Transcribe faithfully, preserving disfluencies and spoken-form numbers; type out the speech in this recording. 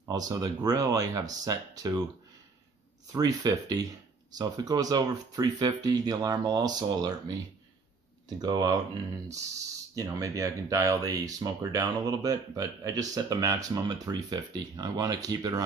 Also, the grill I have set to three fifty. So if it goes over three fifty, the alarm will also alert me to go out and, you know, maybe I can dial the smoker down a little bit, but I just set the maximum at three fifty. I want to keep it around.